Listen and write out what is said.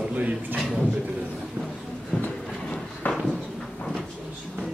Yiyip içip muhabbet edenler.